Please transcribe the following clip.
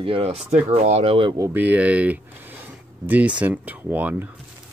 We get a sticker auto, it will be a decent one.